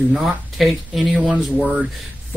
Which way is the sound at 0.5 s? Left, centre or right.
Centre.